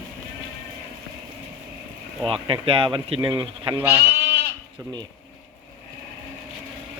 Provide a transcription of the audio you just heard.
ออกตั้งแต่วันที่1 ธันวาครับ ซุมนี้ ก